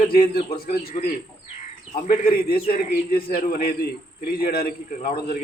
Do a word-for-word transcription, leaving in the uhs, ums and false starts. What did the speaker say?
జయంతిని పురస్కరించుకుని అంబేద్కర్ ఈ దేశానికి ఏం చేశారు అనేది తెలియజేయడానికి ఇక్కడ రావడం జరిగింది.